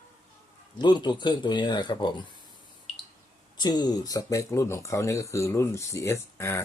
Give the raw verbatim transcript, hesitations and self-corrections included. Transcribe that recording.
รุ่นตัวเครื่องตัวนี้นะครับผม ชื่อสเปครุ่นของเขาเนี่ยก็คือรุ่น ซี เอส อาร์